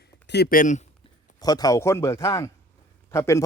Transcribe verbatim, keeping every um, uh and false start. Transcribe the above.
ที่เป็น พอเถ่าคนเบิกทาง ถ้าเป็น